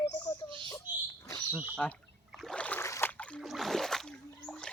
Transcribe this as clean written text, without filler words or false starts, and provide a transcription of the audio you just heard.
আয়।